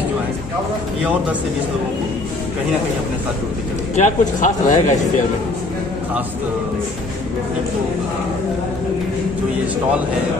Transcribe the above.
जो है ये और 10 से 20 लोगों को कहीं ना कहीं अपने साथ जोड़ते चले। क्या कुछ खास रहेगा इस फेयर में? खास एक तो जो ये स्टॉल है।